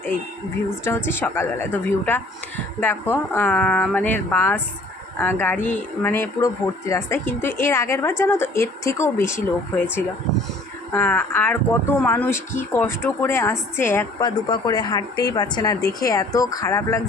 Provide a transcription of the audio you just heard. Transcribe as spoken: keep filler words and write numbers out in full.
এই ভিউজটা হচ্ছে সকালবেলায়। তো ভিউটা দেখো, মানে বাস গাড়ি মানে পুরো ভর্তি রাস্তায়। কিন্তু এর আগের বার জানো তো এর থেকেও বেশি লোক হয়েছিল। আর কত মানুষ কি কষ্ট করে আসছে, এক পা দুপা করে হাঁটতেই পারছে না, দেখে এত খারাপ লাগছে।